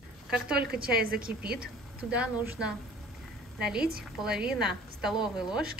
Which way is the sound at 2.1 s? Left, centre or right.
Centre.